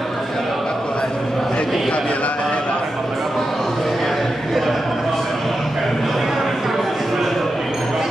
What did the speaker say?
Ei kukaan vielä elää.